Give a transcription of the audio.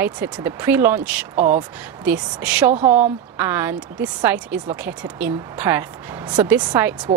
To the pre-launch of this showhome, and this site is located in Perth. So this site will